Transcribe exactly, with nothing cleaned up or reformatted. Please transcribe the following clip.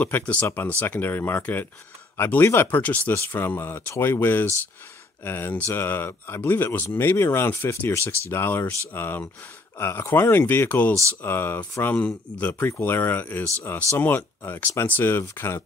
To pick this up on the secondary market. I believe I purchased this from uh, ToyWiz, and uh, I believe it was maybe around fifty or sixty dollars. Um, uh, acquiring vehicles uh, from the prequel era is uh, somewhat uh, expensive, kind of.